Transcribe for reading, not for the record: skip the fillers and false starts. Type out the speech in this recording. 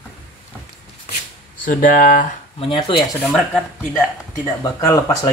Sudah menyatu ya, sudah merekat, tidak bakal lepas lagi.